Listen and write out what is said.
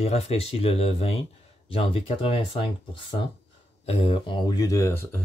J'ai rafraîchi le levain, j'ai enlevé 85% au lieu de